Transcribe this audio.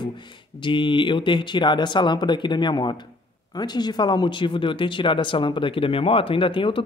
De eu ter tirado essa lâmpada aqui da minha moto. Antes de falar o motivo de eu ter tirado essa lâmpada aqui da minha moto, ainda tem outro